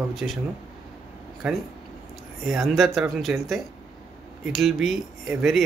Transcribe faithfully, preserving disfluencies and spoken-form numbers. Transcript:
చేశాను. కానీ అందరి తరఫు నుంచి వెళ్తే it will be a very.